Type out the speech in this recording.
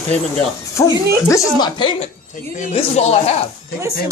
Payment and go. This is my payment. This is all I have. Take the payment.